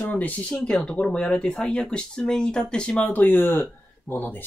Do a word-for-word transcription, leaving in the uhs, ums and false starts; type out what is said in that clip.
なんで視神経のところもやられて最悪失明に至ってしまうというものでした。